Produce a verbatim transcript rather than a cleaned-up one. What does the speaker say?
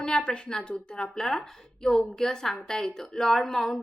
या प्रश्नाचं उत्तर आपल्याला योग्य सांगता येतं. Lord mount.